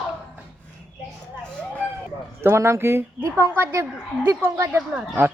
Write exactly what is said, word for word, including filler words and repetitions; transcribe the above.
তোমার নাম কি? দীপঙ্কর দেব, দীপঙ্কর দেবনাথ। আচ্ছা।